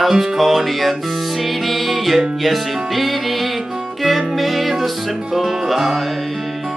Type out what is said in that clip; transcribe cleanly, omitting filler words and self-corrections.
Sounds corny and seedy, yes indeedy, give me the simple life.